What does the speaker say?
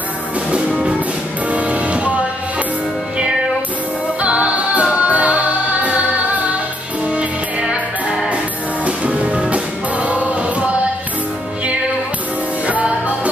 What you are, you can't let. What you.